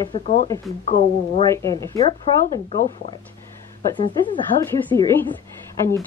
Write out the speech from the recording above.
Difficult if you go right in. If you're a pro, then go for it. But since this is a how-to series and you